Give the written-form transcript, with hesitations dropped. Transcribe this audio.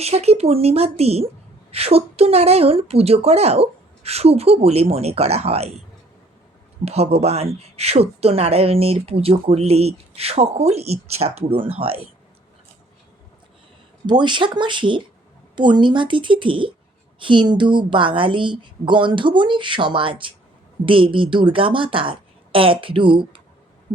বৈশাখী পূর্ণিমার দিন সত্যনারায়ণ পুজো করাও শুভ বলে মনে করা হয়। ভগবান সত্যনারায়ণের পুজো করলে সকল ইচ্ছা পূরণ হয়। বৈশাখ মাসের পূর্ণিমা তিথিতে হিন্দু, বাঙালি, গন্ধবণিক সমাজ দেবী দুর্গা মাতার এক রূপ।